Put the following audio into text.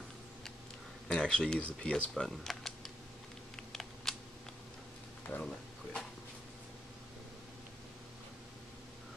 And actually use the PS button. That'll let me quit.